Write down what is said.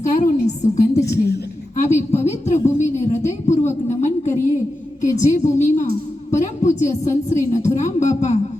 સંસ્કારોની સુગંધ છે. આવી પવિત્ર ભૂમિને હૃદયપૂર્વક નમન કરીએ કે જે ભૂમિમાં પરમ પૂજ્ય સંત શ્રી નથુરામ બાપા.